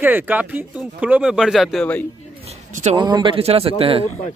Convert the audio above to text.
काफी तुम फ्लो में बढ़ जाते हो भाई। चाचा वहाँ हम बैठ के चला सकते हैं?